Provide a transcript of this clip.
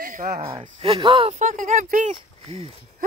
Ah, shit. Oh, fuck, I got beat. Jesus.